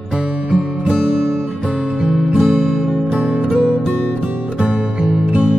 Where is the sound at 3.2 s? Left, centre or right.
Right.